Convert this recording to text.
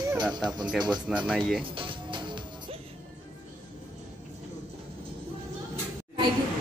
तर आता आपण काही बसणार नाहीये.